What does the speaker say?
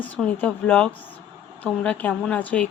Sunita blogs. তোমরা কেমন আছো? এই